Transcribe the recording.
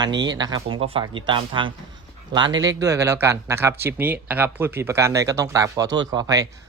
ณนี้นะครับ ผมก็ฝากติดตามทาง ร้านเล็กๆด้วยกันแล้วกันนะครับคลิปนี้นะครับพูดผิดประการใดก็ต้องกราบขอโทษขออภัย